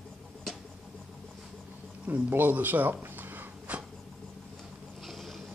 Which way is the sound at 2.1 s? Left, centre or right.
Right.